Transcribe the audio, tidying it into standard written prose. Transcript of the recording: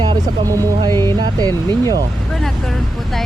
Nangyari sa pamumuhay natin, ninyo? Diba nagkaroon po tayo